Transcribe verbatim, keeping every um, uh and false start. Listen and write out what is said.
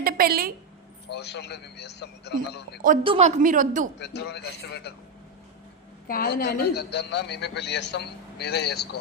పెళ్ళి? అవసరం లేదు, మేము చేస్తాం. ఇద్దరు అన్నలు నీకు. వద్దు మాకు, మీరు వద్దు. పెద్దోని కష్టపెట్టకు. కాదు నాని. గద్దన్నా మేమే పెళ్లి చేస్తాం, మీరే చేసుకో.